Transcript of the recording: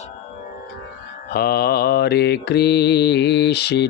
Hare Krishna.